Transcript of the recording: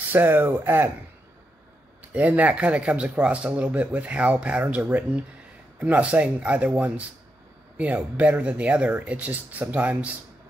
So, and that kind of comes across a little bit with how patterns are written. I'm not saying either one's, you know, better than the other. It's just sometimes